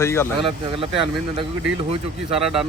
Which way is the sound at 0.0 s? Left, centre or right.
Centre.